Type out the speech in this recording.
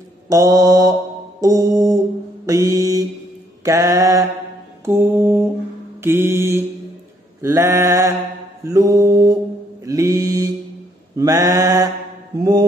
ক, কু, কি, কা, কু, কি, লা, লু, লি, মা, মু।